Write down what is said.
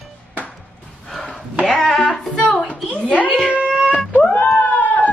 Yeah. So easy. Yeah. Woo!